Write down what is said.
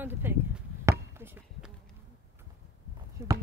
The pig.